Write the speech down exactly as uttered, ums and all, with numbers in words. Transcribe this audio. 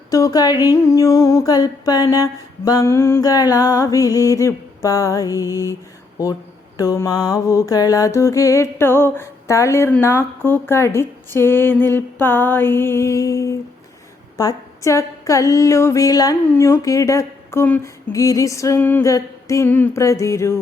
കഴിഞ്ഞു കൽപ്പന ബംഗളാവിലിരുപ്പായി. ഒട്ടുമാവുകളതു കേട്ടോ തളിർനാക്കു കടിച്ചേ നിൽപ്പായി. പച്ചക്കല്ലു വിളഞ്ഞു കിടക്കും ഗിരിശൃംഗത്തിൻ പ്രതിരൂ.